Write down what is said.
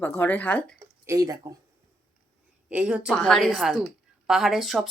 ঘরের হাল এই দেখো, এই হচ্ছে ঘরের হাল, পাহাড়ের সব।